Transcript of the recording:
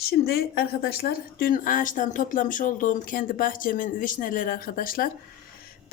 Şimdi arkadaşlar dün ağaçtan toplamış olduğum kendi bahçemin vişneleri arkadaşlar.